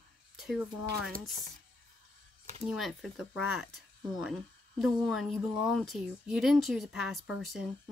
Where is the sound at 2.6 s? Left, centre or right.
Centre.